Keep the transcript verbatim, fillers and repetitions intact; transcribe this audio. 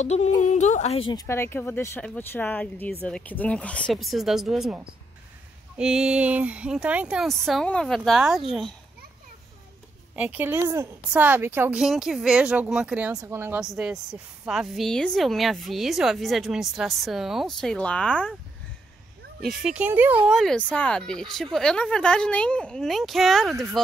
Todo mundo. Ai, gente, peraí que eu vou deixar, eu vou tirar a Lisa daqui do negócio, eu preciso das duas mãos. E então a intenção, na verdade, é que eles, sabe, que alguém que veja alguma criança com um negócio desse avise, ou me avise, ou avise a administração, sei lá. E fiquem de olho, sabe? Tipo, eu na verdade nem, nem quero de volta.